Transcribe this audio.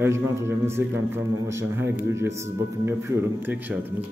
Ercüment Hocam Instagram kanalına ulaşan herkese ücretsiz bakım yapıyorum. Tek şartımız